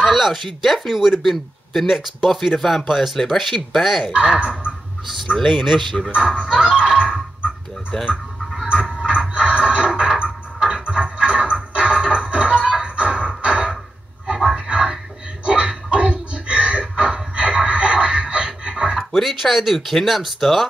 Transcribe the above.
Hell out. She definitely would have been the next Buffy the Vampire Slayer, bro. She bad. Huh? Slaying this shit, bro. God damn. What did he try to do? Kidnap Star?